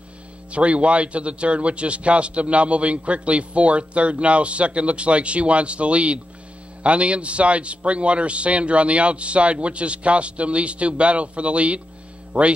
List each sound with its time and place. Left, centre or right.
0.5 s a man's voice: right